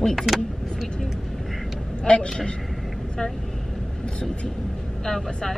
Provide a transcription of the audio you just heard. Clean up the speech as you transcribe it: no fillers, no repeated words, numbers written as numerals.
Sweet tea. Sweet tea? Extra. Sorry? Sweet tea. What size?